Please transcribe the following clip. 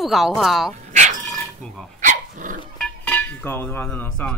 不高哈？不高，一高的话，它能上。